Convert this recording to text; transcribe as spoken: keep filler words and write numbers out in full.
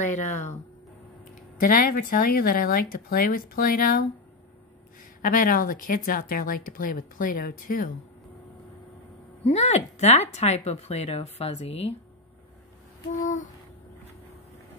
Play-Doh. Did I ever tell you that I like to play with Play-Doh? I bet all the kids out there like to play with Play-Doh too. Not that type of Play-Doh, Fuzzy. Well,